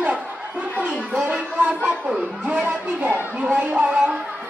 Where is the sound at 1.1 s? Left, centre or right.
Centre.